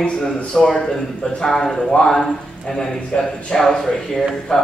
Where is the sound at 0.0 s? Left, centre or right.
Centre.